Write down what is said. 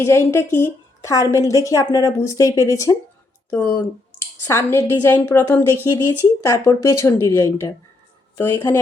ডিজাইনটা কি থার্মেল দেখে আপনারা বুঝতেই পেরেছেন। তো সামনের ডিজাইন প্রথম দেখিয়ে দিয়েছি, তারপর পেছন ডিজাইনটা। তো এখানে।